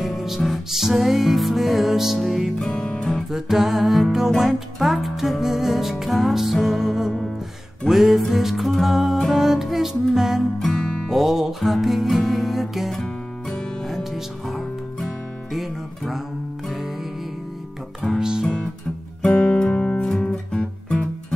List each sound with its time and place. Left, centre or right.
0.0 s music: centre
2.7 s music: centre
3.3 s music: centre
10.6 s music: centre
11.1 s music: centre
12.9 s music: centre
13.8 s music: centre
18.0 s music: centre
19.2 s guitar: left
20.2 s music: centre